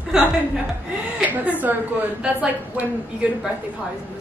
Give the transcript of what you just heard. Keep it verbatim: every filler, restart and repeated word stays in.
I know. That's so good. That's like when you go to birthday parties and